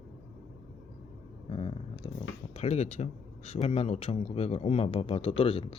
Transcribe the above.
뭐 팔리겠죠? 85,900원. 엄마 봐봐, 또 떨어진다.